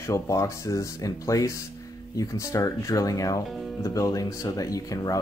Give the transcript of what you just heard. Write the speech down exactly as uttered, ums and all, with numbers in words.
Actual boxes in place, you can start drilling out the building so that you can route.